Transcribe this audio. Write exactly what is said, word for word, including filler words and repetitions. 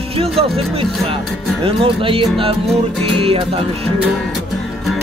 Щылдасы быстро, но за это мурки отомщу.